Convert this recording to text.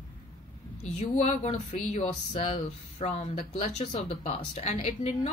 You are going to free yourself from the clutches of the past, and it need not